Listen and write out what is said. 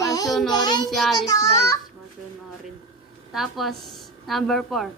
Masunurin si Alice, guys. Masunurin. Tapos, number 4.